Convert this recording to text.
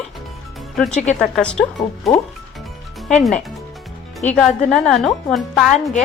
ರುಚಿಗೆ ತಕ್ಕಷ್ಟು ಉಪ್ಪು, ಎಣ್ಣೆ. ಈಗ ಅದನ್ನು ನಾನು ಒಂದು ಪ್ಯಾನ್ಗೆ.